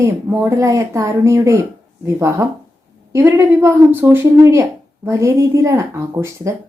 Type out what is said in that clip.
മോഡലായ താരുണിയുടെയും വിവാഹം. ഇവരുടെ വിവാഹം സോഷ്യൽ മീഡിയ വലിയ രീതിയിലാണ് ആഘോഷിച്ചത്.